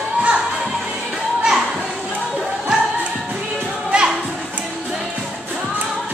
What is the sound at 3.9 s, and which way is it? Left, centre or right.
Music, right.